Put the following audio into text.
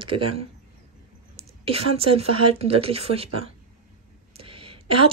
Gegangen. Ich fand sein Verhalten wirklich furchtbar. Er hat